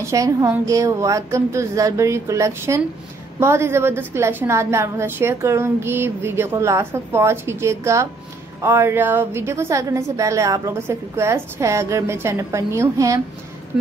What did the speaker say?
Shine होंगे। Welcome to Zarbari collection. बहुत ही ज़बरदस्त कलेक्शन आज मैं आप लोगों से शेयर करूंगी। वीडियो को लास्ट तक वॉच कीजिएगा और वीडियो को स्टार्ट करने से पहले आप लोगों से रिक्वेस्ट है, अगर मेरे चैनल पर न्यू हैं।